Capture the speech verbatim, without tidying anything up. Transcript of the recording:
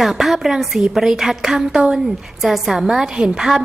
จากภาพรังสีปริทัศน์ข้างต้น จะสามารถเห็นภาพ